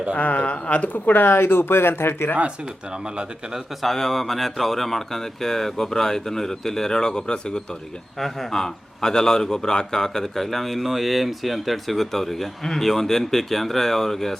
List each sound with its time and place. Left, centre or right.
0.2 s speech: left
1.3 s speech: left
2.9 s speech: right
3.8 s a man's voice: centre